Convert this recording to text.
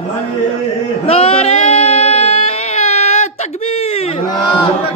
নারে তাকবীর।